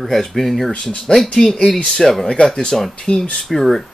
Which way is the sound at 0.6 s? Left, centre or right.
Centre.